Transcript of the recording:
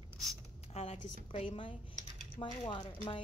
I like to spray my water, my